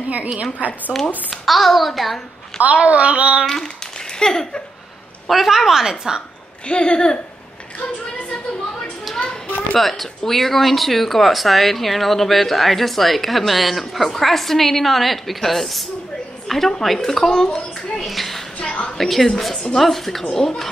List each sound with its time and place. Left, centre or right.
0.9 s speech: centre
1.4 s speech: centre
2.6 s a sound: right
4.2 s a woman's voice: centre
5.3 s a woman's voice: centre
6.7 s speech: left
9.8 s speech: centre
16.4 s a sound: centre
16.8 s a woman's voice: centre
18.0 s a woman's voice: centre